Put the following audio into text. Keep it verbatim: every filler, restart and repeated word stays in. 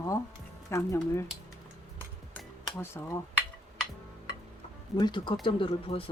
양념을 부어서 물 두 컵 정도를 부어서.